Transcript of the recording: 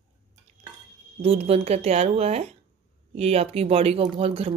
दूध बनकर तैयार हुआ है। ये आपकी बॉडी को बहुत गर्म।